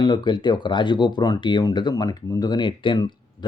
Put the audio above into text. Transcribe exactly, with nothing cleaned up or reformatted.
లోకి వెళ్తే ఒక రాజగోపురం అంటూ ఏమి ఉండదు. మనకి ముందుగానే ఎత్తైన.